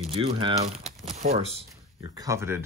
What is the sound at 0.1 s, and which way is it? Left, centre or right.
Speech, centre.